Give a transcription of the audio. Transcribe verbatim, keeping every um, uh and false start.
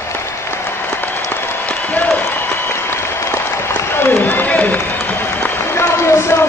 Look after yourselves.